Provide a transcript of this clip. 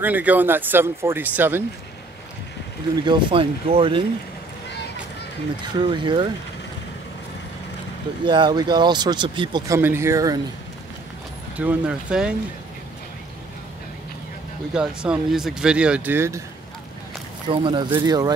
We're gonna go in that 747. We're gonna go find Gordon and the crew here. But yeah, we got all sorts of people coming here and doing their thing. We got some music video dude filming a video right.